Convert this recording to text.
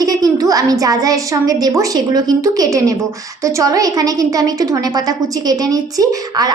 কিন্তু আমি যা যা এর সঙ্গে দেবো সেগুলো কিন্তু কেটে নেব। তো চলো এখানে কিন্তু আমি একটু ধনেপাতা কুচি কেটে নিচ্ছি। আর